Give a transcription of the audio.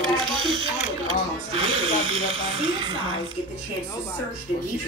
CSIs get the chance to search Demetrius.